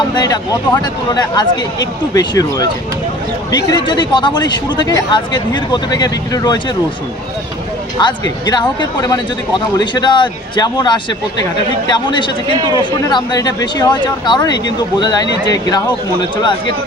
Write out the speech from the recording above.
আমদানিটা গত হাটের তুলনায় আজকে একটু বেশি রয়েছে। বিক্রির যদি কথা বলি, শুরু থেকেই আজকে ধীর গতিবেগে বিক্রি রয়েছে রসুন। আজকে গ্রাহকের পরিমাণে যদি কথা বলি, সেটা যেমন আসে প্রত্যেক হাটে ঠিক তেমন এসেছে, কিন্তু রসুনের আমদানিটা বেশি হয়ে যাওয়ার কারণেই কিন্তু বোঝা যায়নি যে গ্রাহক মনে হচ্ছিল আজকে একটু।